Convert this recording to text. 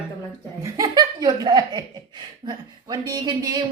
กำลังใจ หยุดเลย วันดีคืนดี